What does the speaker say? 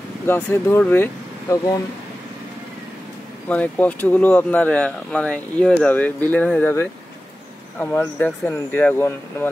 গাছে ধরবে তখন মানে কষ্টগুলো আপনার মানে ইয়ে হয়ে যাবে, বিলীন হয়ে যাবে। আমার দেখছেন ড্রাগন।